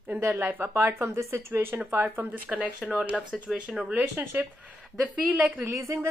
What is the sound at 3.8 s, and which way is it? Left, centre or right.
Speech, right.